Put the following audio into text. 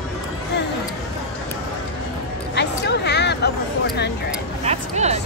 I still have over 400. That's good.